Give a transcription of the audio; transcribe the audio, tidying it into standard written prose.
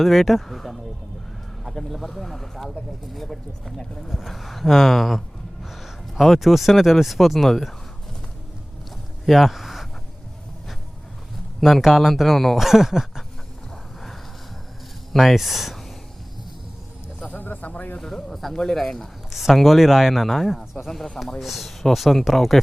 అది wait? Wait అన్న wait ఉంది. అక్కడ నిలబడితే నాకు కాళ్ళ దగ్గరికి నిలబడి చూస్తాను, అక్కడ. అవు, చూస్తేనే తెలిసిపోతుంది అది. యా, దాని కాలంతనే ఉన్నావు. నైస్. స్వతంత్ర సమరయోధుడు సంగొల్లి రాయన్న. సంగోలి రాయన్ననా? స్వతంత్ర సమరయోధుడు. స్వతంత్ర, ఓకే.